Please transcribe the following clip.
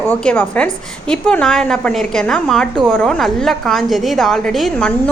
ஓகேவா ஃப்ரெண்ட்ஸ்? இப்போ நான் என்ன பண்ணியிருக்கேன்னா, மாட்டு உரம் நல்லா காஞ்சது. இது ஆல்ரெடி மண்ணும்.